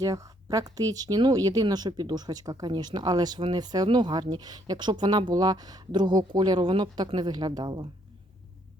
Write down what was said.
Практичні. Ну, єдине, що підошвочка, звісно, але ж вони все одно гарні. Якщо б вона була другого кольору, воно б так не виглядало.